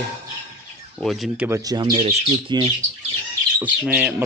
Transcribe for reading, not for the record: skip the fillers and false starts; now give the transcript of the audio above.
वो जिनके बच्चे हमने रेस्क्यू किए उसमें।